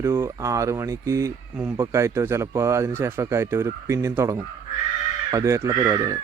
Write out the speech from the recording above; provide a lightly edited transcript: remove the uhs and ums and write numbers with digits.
ഒരു 6 മണിക്ക് മുമ്പൊക്കെ ആയിട്ടോ ചിലപ്പോൾ അതിന് ശേഷമൊക്കെ ആയിട്ടോ ഒരു പിന്നെയും തുടങ്ങും പതിവായിട്ടുള്ള പരിപാടികൾ.